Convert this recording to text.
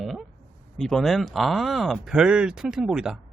이번엔 별 탱탱볼이다.